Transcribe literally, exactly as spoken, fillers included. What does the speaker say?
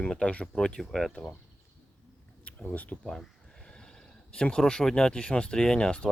Мы также против этого выступаем. Всем хорошего дня, отличного настроения. Оставайтесь.